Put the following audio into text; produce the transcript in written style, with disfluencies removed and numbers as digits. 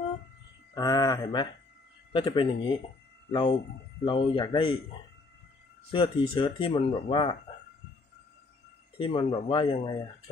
เห็นไหม ก็จะเป็นอย่างนี้ เราอยากได้ เสื้อทีเชิ้ตที่มันแบบว่ายังไงอะ